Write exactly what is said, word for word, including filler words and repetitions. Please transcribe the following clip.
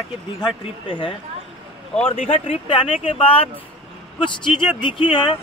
के दीघा ट्रिप पे है और दीघा ट्रिप पे आने के बाद कुछ चीज़ें दिखी है।